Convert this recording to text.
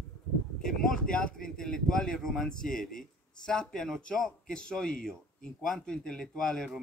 Che molti altri intellettuali e romanzieri sappiano ciò che so io, in quanto intellettuale e romanziere.